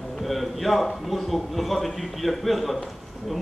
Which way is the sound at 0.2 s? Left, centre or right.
Centre.